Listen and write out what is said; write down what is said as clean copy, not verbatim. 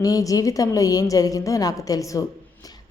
నీ జీవితంలో ఏం జరిగిందో నాకు తెలుసు.